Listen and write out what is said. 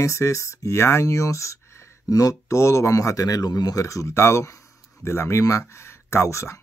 Meses y años, no todos vamos a tener los mismos resultados de la misma causa.